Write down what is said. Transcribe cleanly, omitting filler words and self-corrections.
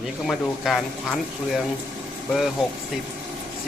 นี้ก็มาดูการคว้านเฟืองเบอร์ 60